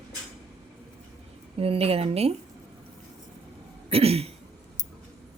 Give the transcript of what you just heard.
ఇది ఉంది కదండి.